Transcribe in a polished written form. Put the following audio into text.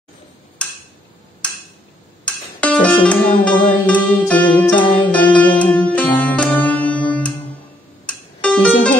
这些年我一直在外面漂流，已经。